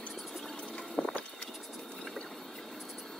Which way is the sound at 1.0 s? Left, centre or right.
Left.